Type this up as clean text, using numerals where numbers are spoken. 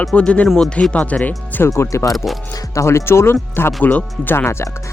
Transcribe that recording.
অল্প দিনের মধ্যেই বাজারে সেল করতে পারবো। তাহলে চলুন ধাপগুলো জানা যাক।